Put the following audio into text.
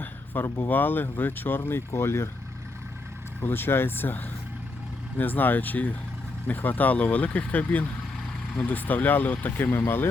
Фарбували в чорний колір. Получається, не знаю, чи не хватало великих кабін, але доставляли от такими малими.